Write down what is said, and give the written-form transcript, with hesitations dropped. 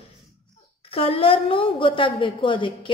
ಕಲರ್ನೂ ಗೊತ್ತಾಗಬೇಕು ಅದಕ್ಕೆ.